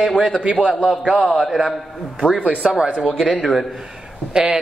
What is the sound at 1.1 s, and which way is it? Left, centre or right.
Speech, right.